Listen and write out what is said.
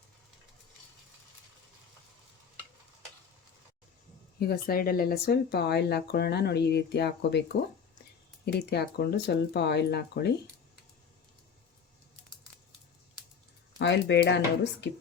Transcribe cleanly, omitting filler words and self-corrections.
ಈಗ ಸೈಡಲ್ಲೆಲ್ಲ ಸ್ವಲ್ಪ ಆಯಿಲ್ ಹಾಕ್ಕೊಳ್ಳೋಣ. ನೋಡಿ, ಈ ರೀತಿ ಹಾಕ್ಕೋಬೇಕು. ಈ ರೀತಿ ಹಾಕ್ಕೊಂಡು ಸ್ವಲ್ಪ ಆಯಿಲ್ ಹಾಕ್ಕೊಳ್ಳಿ. ಆಯಿಲ್ ಬೇಡ ಅನ್ನೋರು ಸ್ಕಿಪ್.